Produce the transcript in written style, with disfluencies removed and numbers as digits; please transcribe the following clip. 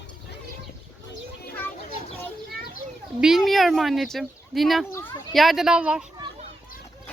Bilmiyorum anneciğim. Lina, yerde lav var.